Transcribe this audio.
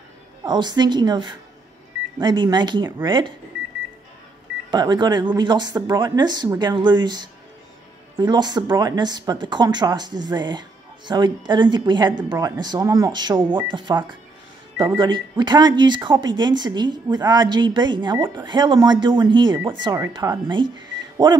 I was thinking of maybe making it red, but we lost the brightness, and we're going to lose. We lost the brightness, but the contrast is there. So I don't think we had the brightness on. I'm not sure what the fuck. But we can't use copy density with RGB. Now, what the hell am I doing here? What? Sorry, pardon me. What am